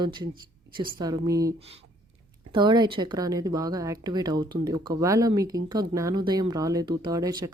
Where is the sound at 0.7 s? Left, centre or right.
Centre.